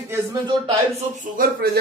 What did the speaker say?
Case में जो types of sugar present.